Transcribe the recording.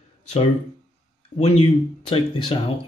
So when you take this out,